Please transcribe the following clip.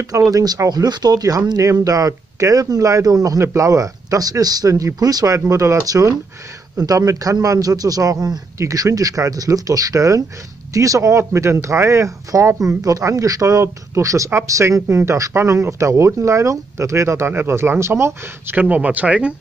Gibt allerdings auch Lüfter, die haben neben der gelben Leitung noch eine blaue. Das ist dann die Pulsweitenmodulation und damit kann man sozusagen die Geschwindigkeit des Lüfters stellen. Diese Art mit den drei Farben wird angesteuert durch das Absenken der Spannung auf der roten Leitung. Da dreht er dann etwas langsamer. Das können wir mal zeigen.